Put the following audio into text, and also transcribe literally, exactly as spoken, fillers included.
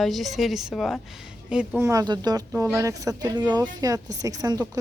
Serisi var. Evet, bunlar da dörtlü olarak satılıyor. Fiyatı seksen dokuz.